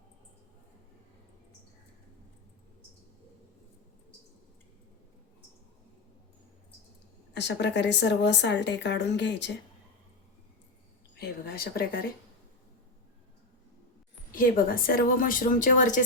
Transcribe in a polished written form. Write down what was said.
अशा प्रकारे सर्व सालटे काढून घ्यायचे. हे बघा अशा प्रकारे. हे बघा सर्व मशरूमचे वरचे.